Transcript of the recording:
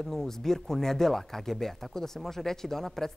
Jednu zbirku nedela KGB-a, tako da se može reći da ona predstavlja